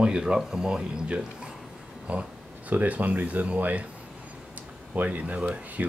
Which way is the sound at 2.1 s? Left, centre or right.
Right.